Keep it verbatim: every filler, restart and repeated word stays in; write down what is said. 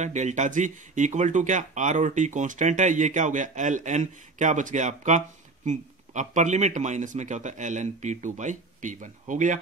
Delta G equal to क्या, R और T constant है, ये क्या हो गया एल एन, क्या बच गया आपका upper limit minus में क्या होता है L N P two by P one हो गया।